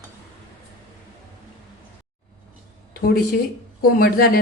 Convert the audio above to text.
थोडीशी कोमट झाल्या.